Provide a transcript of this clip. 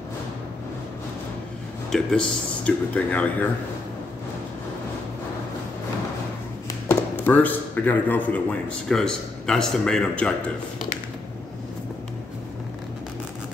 Get this stupid thing out of here. First, I gotta go for the wings because that's the main objective.